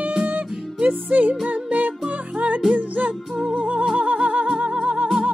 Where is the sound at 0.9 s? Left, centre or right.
Right.